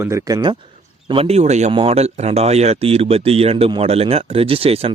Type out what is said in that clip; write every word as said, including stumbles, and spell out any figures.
வந்திருக்கேங்க. வண்டியுடைய மாடல் ரெண்டாயிரத்தி இருபத்தி இரண்டு மாடலுங்க. ரெஜிஸ்ட்ரேஷன்.